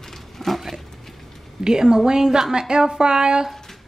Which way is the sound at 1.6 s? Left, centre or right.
Right.